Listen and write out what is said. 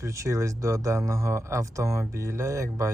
Включились до даного автомобіля. Як бачите,